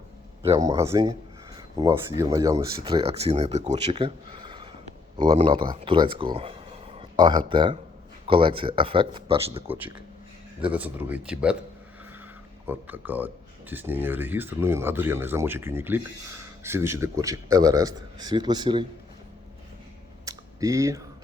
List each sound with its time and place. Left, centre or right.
0.4 s speech: centre
9.6 s speech: centre
12.6 s speech: centre
20.2 s a sound: centre